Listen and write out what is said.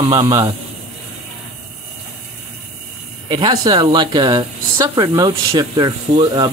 It has a separate mode shifter for